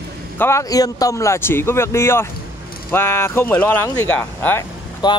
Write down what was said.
Các bác yên tâm là chỉ có việc đi thôi và không phải lo lắng gì cả. Đấy. Toàn.